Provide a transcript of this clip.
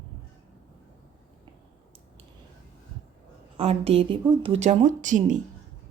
আর দিয়ে দিব 2 চামচ চিনি।